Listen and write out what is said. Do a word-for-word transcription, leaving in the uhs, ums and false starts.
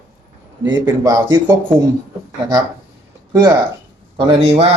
นี้เป็นวาล์วที่ควบคุมนะครับ เพื่อกรณีว่า